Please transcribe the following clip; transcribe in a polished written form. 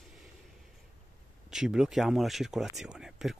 Ci blocchiamo la circolazione, per